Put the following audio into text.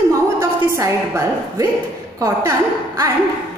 Mouth of the side bulb with cotton and